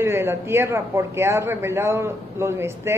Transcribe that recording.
Y de la tierra, porque has revelado los misterios.